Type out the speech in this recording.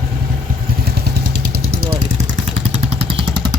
Waheguru.